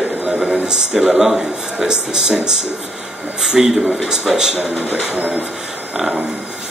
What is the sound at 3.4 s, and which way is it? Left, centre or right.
Speech, centre.